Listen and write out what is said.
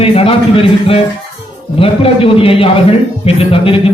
நடாத்தி வருகின்ற ரத்னஜோதி ஐயா அவர்கள் பெற்று தந்திருக்கின்ற.